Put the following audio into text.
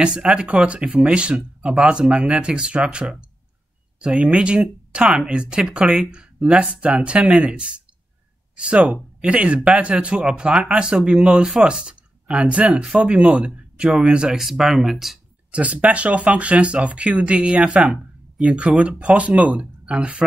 Adequate information about the magnetic structure. The imaging time is typically less than 10 minutes. So it is better to apply isobeam mode first and then 4B mode during the experiment. The special functions of QDAFM include pulse mode and